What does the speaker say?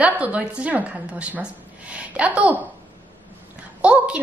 だとドイツ人は感動します。で、あと大き